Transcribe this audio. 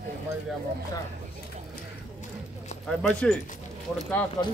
Mai le alo sa. Aemaise o le ta.